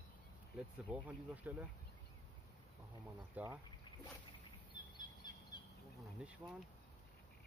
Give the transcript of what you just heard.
Letzte Wurf an dieser Stelle. Machen wir mal nach da, wo wir noch nicht waren.